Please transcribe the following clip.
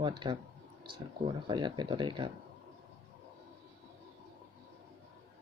วดครับ สักครู่นะขออนุญาตเป็นตัวเลขครับ